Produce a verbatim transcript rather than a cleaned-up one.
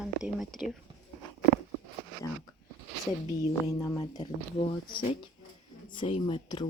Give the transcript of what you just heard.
Сантиметрів. Так, це білий на метр двадцять, цей метро.